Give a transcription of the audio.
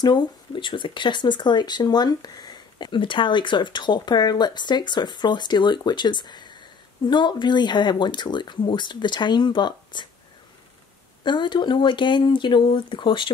Snow, which was a Christmas collection one. Metallic sort of topper lipstick, sort of frosty look, which is not really how I want to look most of the time, but I don't know, again, you know, the costume.